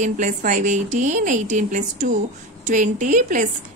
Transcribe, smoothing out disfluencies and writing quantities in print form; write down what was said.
Plus 5 18, 18 plus 2 20 plus.